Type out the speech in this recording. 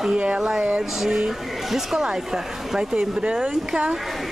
E ela é de viscolycra. Vai ter branca,